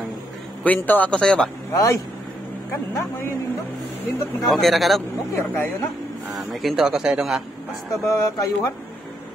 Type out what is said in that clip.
Kwento ako sa'yo ba? Ay, kana may nindot. Nindot man. Okay ra ka dong? Okay ra kayo na. Ah, may kwento ako sa'yo dong ha. Basta ba kayuhan?